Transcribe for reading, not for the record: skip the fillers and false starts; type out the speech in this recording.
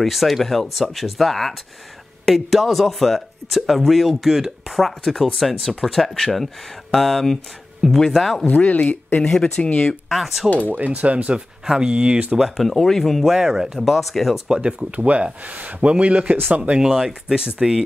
Sabre hilt such as that, it does offer a real good practical sense of protection without really inhibiting you at all in terms of how you use the weapon or even wear it. A basket hilt's quite difficult to wear. When we look at something like this is the